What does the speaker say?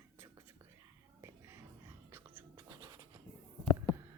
Çok şükür. Çok şükür.